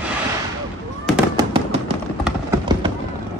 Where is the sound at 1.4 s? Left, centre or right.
Centre.